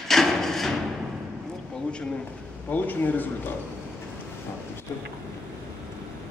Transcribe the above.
Вот полученный результат.